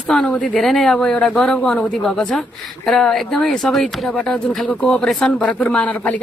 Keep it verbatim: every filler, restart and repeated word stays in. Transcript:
अनुभूति धेरै नै अब एउटा गौरवको अनुभूति भएको छ र एकदमै सबैतिरबाट जुन खालको कोअपरेसन भरतपुर महानगरपालिका।